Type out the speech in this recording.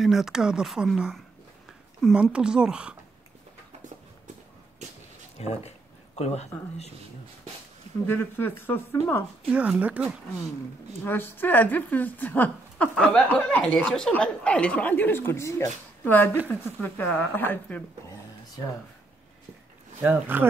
In het kader van mantelzorg. ياك كل واحد شوية. ندير لك الصوص تما. Ja, lekker. شتي هادي فلتة. معليش، واش معليش، ما غنديروش كلشي. هادي فلتت لك حاتم. شوف شوف.